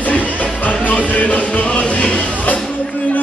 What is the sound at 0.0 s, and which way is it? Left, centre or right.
Music, left.